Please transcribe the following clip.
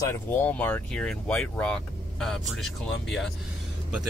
Side of Walmart here in White Rock, British Columbia, but